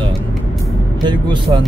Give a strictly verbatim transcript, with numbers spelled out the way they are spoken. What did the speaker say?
헬구산.